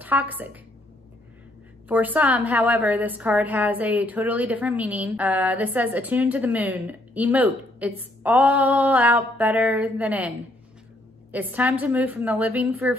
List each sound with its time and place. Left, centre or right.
0.0 s a woman's voice: centre
1.9 s a woman's voice: centre
11.3 s a woman's voice: centre